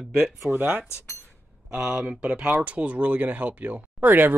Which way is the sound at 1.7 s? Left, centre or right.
Centre.